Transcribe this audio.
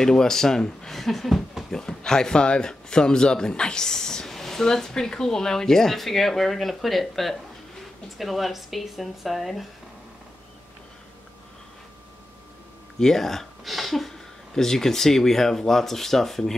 To our son. High five, thumbs up, and nice. So that's pretty cool. Now we just got to figure out where we're going to put it, but it's got a lot of space inside. Yeah. As you can see, we have lots of stuff in here.